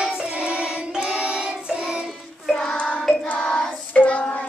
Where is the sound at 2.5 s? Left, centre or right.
Centre.